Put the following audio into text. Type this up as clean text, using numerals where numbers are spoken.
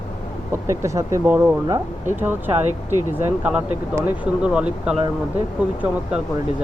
প্রত্যেকটার সাথে বড় ওড়না। এটা হচ্ছে আরেকটি ডিজাইন, কালারটা কিন্তু অনেক সুন্দর, অলিভ কালারের মধ্যে খুবই চমৎকার করে ডিজাইন।